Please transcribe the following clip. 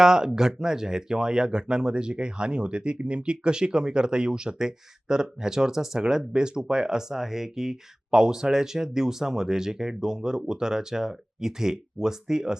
या घटना ज्या आहेत किंवा या घटनांमध्ये जी काही हानी होते ती नेमकी कशी कमी करता येऊ शकते? तर ह्याच्यावरचा सगळ्यात बेस्ट उपाय असा आहे की पावसाळ्याच्या दिवसामध्ये जे काही डोंगर उताराच्या इथे वस्ती.